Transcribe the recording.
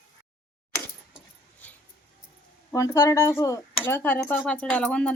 వంట కరివేపాకు అలాగే కరివేపాకు పచ్చడి ఎలాగుందో.